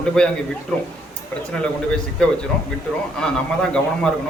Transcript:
கொண்டு போய் அங்கே விட்டுரும், பிரச்சனையில் கொண்டு போய் சிக்க வச்சிரும், விட்டுரும். ஆனால் நம்ம தான் கவனமாக இருக்கணும்.